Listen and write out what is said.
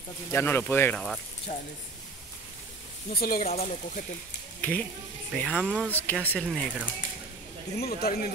Ya no lo pude grabar. Chales. No solo grábalo, cógetelo. ¿Qué? Veamos qué hace el negro. Podemos notar en el